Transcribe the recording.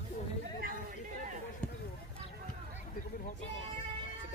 Correr e botar aqui, tanto gosta melhor. Não tem como ele voltar não.